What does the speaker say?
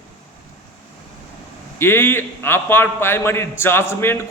এই আপার প্রাইমারির জাজমেন্ট।